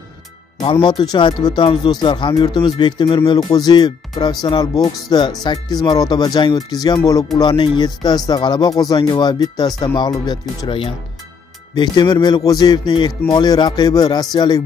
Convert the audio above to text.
Ma'lumot uchun aytib o'tamiz do'stlar, hamyurtimiz Bektemir Meliqo'ziyev professional boksda 8 marotaba jang o'tkazgan bo'lib, ularning 7 tasida g'alaba qozongan va bittasida mag'lubiyatga uchragan. Bektemir Meliqo'ziyevning ehtimoliy raqibi rossiyalik.